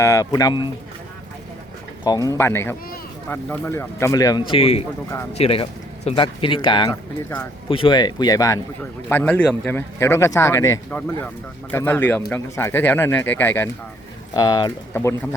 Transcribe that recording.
ผู้นำของบ้านไหนครับ บ้านดอนมะเหลื่อม ดอนมะเลื่อมชื่อ คนตรงกลาง ชื่ออะไรครับสมศักดิ์พินิจกลาง พินิจกลาง ผู้ช่วยผู้ใหญ่บ้าน ผู้ช่วยผู้ใหญ่ บ้านมะเลื่อมใช่ไหมแถวดอนกระซากกันเนี่ย ดอนมะเหลื่อม ดอนมะเลื่อมดอนกระซากแถวๆนั้นนะใกล้ๆกัน ครับ ตำบลคำ